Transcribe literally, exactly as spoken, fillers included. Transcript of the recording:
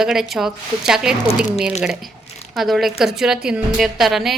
ಒಳಗಡೆ chalk chocolate coating ಮೇಲ್ಗಡೆ. ಅದೊಳ್ಳೆ ಖರ್ಜೂರ ತಿಂದಿರೋ ಥರನೇ.